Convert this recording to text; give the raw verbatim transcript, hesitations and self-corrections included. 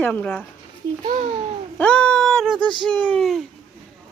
আমরা। রোদসী।